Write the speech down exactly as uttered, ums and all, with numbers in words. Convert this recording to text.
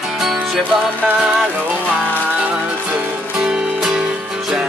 J'ai pas mal au alto.